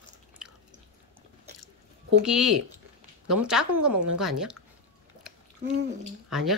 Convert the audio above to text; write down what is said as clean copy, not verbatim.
고기 너무 작은 거 먹는 거 아니야? 아니야?